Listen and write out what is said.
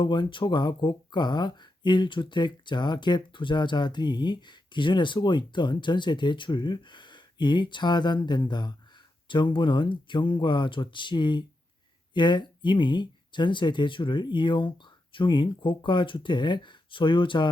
원 초과 고가 1주택자 갭 투자자들이 기존에 쓰고 있던 전세 대출이 차단된다. 정부는 경과조치에 이미 전세 대출을 이용 중인 고가 주택 소유자.